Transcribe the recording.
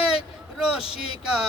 Rasika.